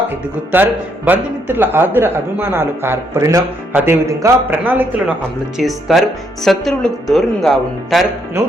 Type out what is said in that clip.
ఎదుగుతారు. బంధుమిత్రుల ఆదర అభిమానాలు ఏర్పడిన అదేవిధంగా ప్రణాళికలను అమలు చేస్తారు. శత్రువులకు దూరంగా ఉంటారు.